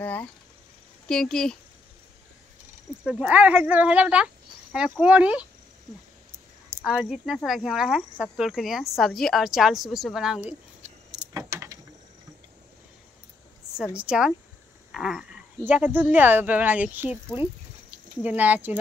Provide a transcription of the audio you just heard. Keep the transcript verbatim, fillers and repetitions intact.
है क्योंकि इसको है बेटा है कोढ़ी। और जितना सारा घेवड़ा है सब तोड़ के लिया। सब्जी और चावल सुबह सुबह बनाऊंगी, सब्जी चावल। आ, जाकर दूध ले आओ, बना लिए खीर पूरी जो नया चूल्हा।